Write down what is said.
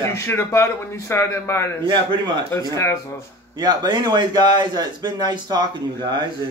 You should have bought it when you saw it at Martin's. Yeah, pretty much. That's Castles. Yeah, but anyways, guys, it's been nice talking to you guys.